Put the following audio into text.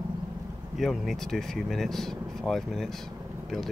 You only need to do a few minutes, 5 minutes, build